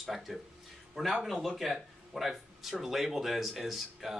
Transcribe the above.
Perspective. We're now going to look at what I've sort of labeled as